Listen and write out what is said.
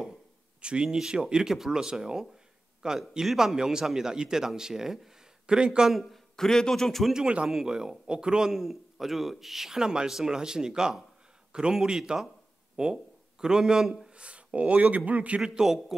주인이시여 이렇게 불렀어요. 그러니까 일반 명사입니다. 이때 당시에. 그러니까 그래도 좀 존중을 담은 거예요. 그런 아주 희한한 말씀을 하시니까 그런 물이 있다? 그러면 여기 물 기를 도 없고.